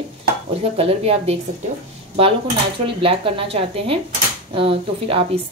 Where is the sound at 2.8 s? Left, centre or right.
Right.